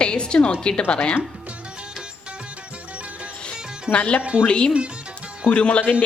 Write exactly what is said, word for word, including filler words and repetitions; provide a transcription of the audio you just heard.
Taste നോക്കിയിട്ട് പറയാം. നല്ല പുളിയും കുരുമുളകിന്റെ.